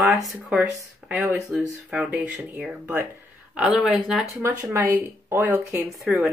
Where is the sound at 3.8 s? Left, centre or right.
Centre.